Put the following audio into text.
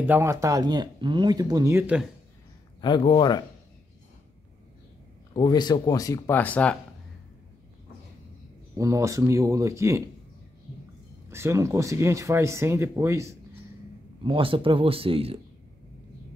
Dá uma talinha muito bonita. Agora, vou ver se eu consigo passar o nosso miolo aqui. Se eu não conseguir, a gente faz sem, depois mostra pra vocês.